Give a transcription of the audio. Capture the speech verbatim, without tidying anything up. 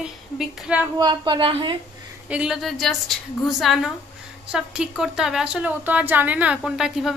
বিখরা হুয়া পড়া হ্যাঁ, এগুলো তো জাস্ট ঘুষানো, সব ঠিক করতে হবে। আসলে ও তো আর জানে না কোনটা কিভাবে।